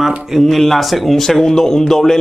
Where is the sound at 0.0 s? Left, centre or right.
Centre.